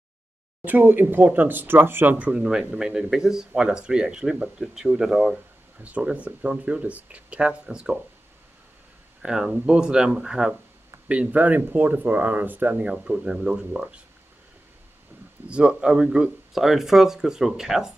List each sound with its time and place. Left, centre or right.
0.7 s speech: right
2.3 s speech: centre
9.2 s speech: centre
11.1 s speech: right
13.0 s speech: centre
15.4 s speech: centre